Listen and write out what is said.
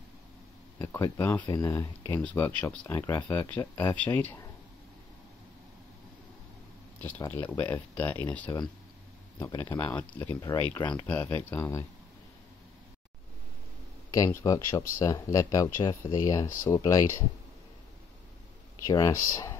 A quick bath in Games Workshop's Agrax Earthshade. Just to add a little bit of dirtiness to them. Not going to come out looking parade ground perfect, are they? Games Workshop's Lead Belcher for the sword blade, cuirass.